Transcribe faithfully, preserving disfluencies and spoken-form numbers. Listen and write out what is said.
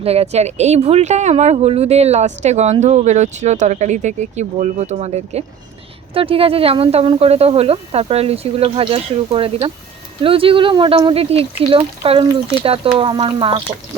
ভুলে গেছি। আর এই ভুলটাই আমার হলুদের লাস্টে গন্ধও বেরোচ্ছিলো তরকারি থেকে, কি বলবো তোমাদেরকে। তো ঠিক আছে, যেমন তেমন করে তো হলো। তারপরে লুচিগুলো ভাজা শুরু করে দিলাম। লুচিগুলো মোটামুটি ঠিক ছিল, কারণ লুচিটা তো আমার মা।